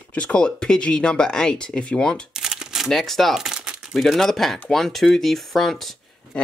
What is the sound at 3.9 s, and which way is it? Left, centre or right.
Speech, centre.